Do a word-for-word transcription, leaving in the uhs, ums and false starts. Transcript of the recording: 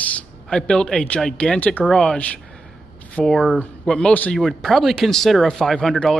I built a gigantic garage for what most of you would probably consider a five hundred dollar.